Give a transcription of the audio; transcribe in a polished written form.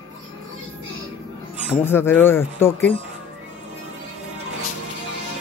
Vamos a traer los tokens.